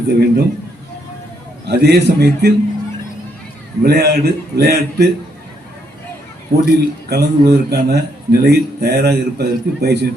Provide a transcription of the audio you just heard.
வேண்டும். அதே சமயத்தில் விளையாட்டு போட்டியில் கலந்து கொள்வதற்கான நிலையில் தயாராக இருப்பதற்கு பயிற்சி.